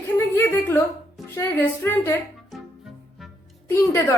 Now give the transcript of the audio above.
এখানে গিয়ে দেখলো সেই রেস্টুরেন্টে তিনটে।